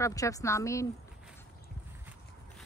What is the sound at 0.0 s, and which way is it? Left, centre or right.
Speech, centre.